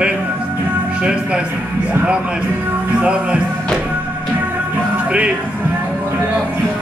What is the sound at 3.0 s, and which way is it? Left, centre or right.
Speech, centre.